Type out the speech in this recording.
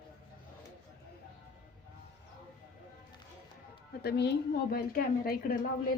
आता मी mobile camera इकडे लावलेला.